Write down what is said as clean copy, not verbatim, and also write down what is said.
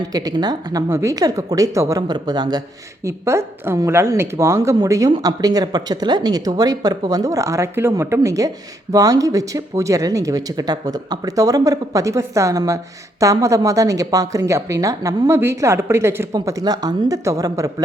கேட்டிங்கன்னா நம்ம வீட்டில் இருக்கக்கூடிய துவரம் பருப்பு தாங்க. இப்போ உங்களால் இன்றைக்கி வாங்க முடியும் அப்படிங்கிற பட்சத்தில் நீங்கள் துவரை பருப்பு வந்து ஒரு 1/2 கிலோ மட்டும் நீங்கள் வாங்கி வச்சு பூஜை அறையில் நீங்கள் வச்சுக்கிட்டால் போதும். அப்படி துவரம் பருப்பு பதிவை நம்ம தாமதமாக தான் நீங்கள் பார்க்குறீங்க அப்படின்னா நம்ம வீட்டில் அடுப்படியில் வச்சுருப்போம் பார்த்திங்களா, அந்த துவரம் பருப்பில்.